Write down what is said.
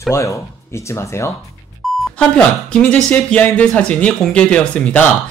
좋아요 잊지 마세요. 한편 김민재 씨의 비하인드 사진이 공개되었습니다.